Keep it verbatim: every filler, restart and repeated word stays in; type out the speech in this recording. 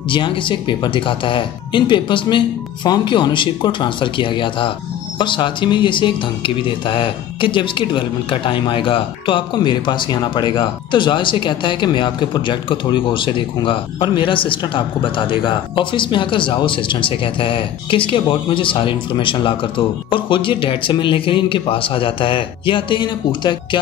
Jiang इसे एक paper दिखाता है। इन पेपर्स में फर्म की ओनरशिप को ट्रांसफर किया गया था और साथ ही में ये इसे एक धमकी भी देता है कि जब इसकी डेवलपमेंट का टाइम आएगा तो आपको मेरे पास ही आना पड़ेगा। तो जाओ इसे कहता है कि मैं आपके प्रोजेक्ट को थोड़ी गौर से देखूंगा और मेरा असिस्टेंट आपको बता देगा। ऑफिस में आकर जाओ असिस्टेंट से कहता है कि इसके अबाउट मुझे सारी इन्फॉर्मेशन ला कर दो और खुद ये डैड से मिलने के लिए इनके पास आ जाता है। ये आते ही इन्हें पूछता है क्या।